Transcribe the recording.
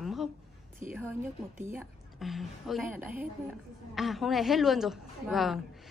Không? Chỉ hơi nhức một tí ạ. À, hôm nay là đã hết rồi ạ. À, hôm nay hết luôn rồi. Vâng.